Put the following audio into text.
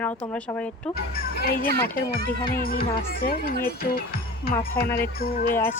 নাও তোমরা সবাই একটু। এই যে মাঠের মধ্যেখানে ইনি নাচছে, ইনি একটু মাথায় এনার একটু এ আছে।